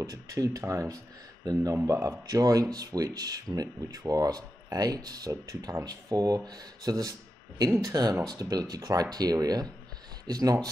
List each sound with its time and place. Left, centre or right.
0.0 s speech: right